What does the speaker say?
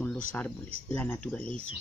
Son los árboles, la naturaleza.